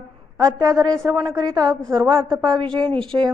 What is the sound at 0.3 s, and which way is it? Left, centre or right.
A woman's voice, right.